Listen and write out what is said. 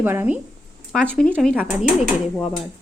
এবার আমি 5 মিনিট আমি ঢাকা দিয়ে রেখে দেবো আবার।